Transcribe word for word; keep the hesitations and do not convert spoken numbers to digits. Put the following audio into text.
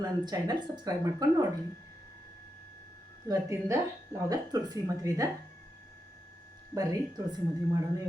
ನನ್ನ channel subscribe ಮಾಡ್ಕೊಂಡು ನೋಡ್ರಿ. ಇವತ್ತಿಂದ ಲಾಗ ತುಳಸಿ ಮದ್ವೆದ. ಬರ್ರಿ, ತುಳಸಿ ಮದ್ವೆ ಮಾಡೋಣ.